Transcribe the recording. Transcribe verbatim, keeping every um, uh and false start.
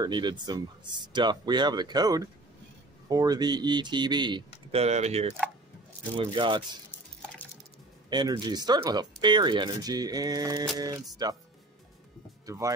Needed some stuff. We have the code for the E T B. Get that out of here. And we've got energy, starting with a fairy energy and stuff. Divide.